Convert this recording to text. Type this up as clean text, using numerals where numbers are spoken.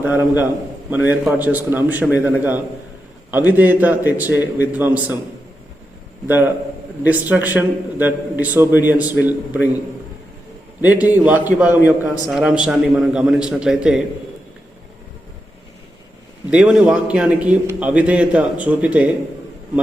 ఆధారంగా మనం ఏర్పాటు చేసుకున్న అంశం ఏదనగా అవిధేయత తెచ్చే విధ్వంసం, the destruction that disobedience will bring. నేటి వాక్య భాగం యొక్క సారాంశాన్ని మనం గమనించినట్లయితే, దేవుని వాక్యానికి అవిధేయత చూపితే.